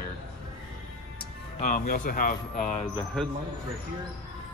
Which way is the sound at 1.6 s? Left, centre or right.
Left.